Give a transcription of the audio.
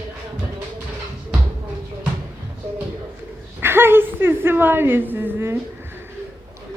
Ay sizi var ya sizi.